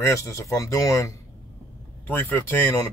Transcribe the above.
For instance, if I'm doing 315 on the